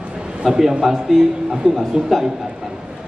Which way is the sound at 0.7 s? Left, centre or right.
Centre.